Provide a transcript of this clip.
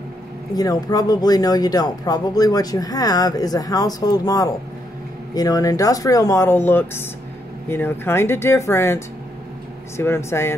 You know, probably no, you don't. Probably what you have is a household model. You know, an industrial model looks, you know, kind of different. See what I'm saying?